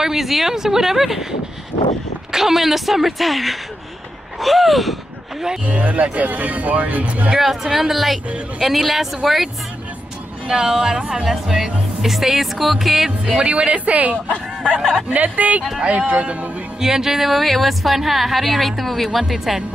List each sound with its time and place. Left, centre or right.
0.0 s speech: centre
2.3 s a woman's voice: centre
5.7 s speech: right
7.3 s a woman's voice: centre
10.5 s a woman's voice: centre
13.4 s speech: right
14.8 s speech: centre
15.0 s speech: right
16.8 s a woman's voice: centre